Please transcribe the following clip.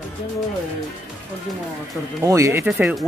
Tengo el último tortuguita. Uy, este es el